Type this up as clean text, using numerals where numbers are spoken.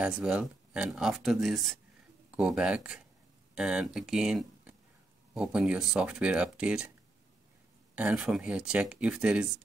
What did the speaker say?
As well. And after this, go back and again open your software update, and from here check if there is